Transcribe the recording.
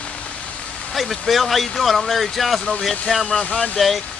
Hey, Mr. Bell, how you doing? I'm Larry Johnson over here at Tameron Hyundai.